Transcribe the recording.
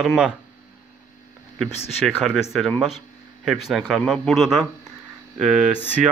Karma karideslerim var. Hepsinden karma. Burada da siyah.